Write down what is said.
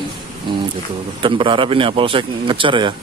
Gitu. Dan berharap ini ya Polsek ngejar ya.